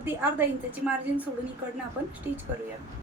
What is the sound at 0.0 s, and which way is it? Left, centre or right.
Speech, right.